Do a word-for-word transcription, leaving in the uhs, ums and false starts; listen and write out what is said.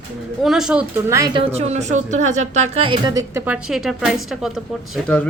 উনসত্তর না? এটা হচ্ছে উনসত্তর হাজার টাকা। এটা দেখতে পাচ্ছি, এটার প্রাইসটা কত পড়ছে? এটা আসবে।